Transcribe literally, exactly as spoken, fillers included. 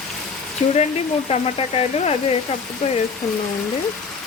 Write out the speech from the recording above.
చూడండి, మూడు టమాటా కాయలు అదే కప్పుతో వేసుకున్నామండి.